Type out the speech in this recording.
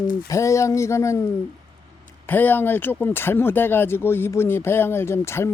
배양, 이거는 배양을 조금 잘못해 가지고 이분이 배양을 좀 잘못.